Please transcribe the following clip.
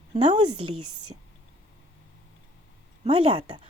На узліссі. Малята,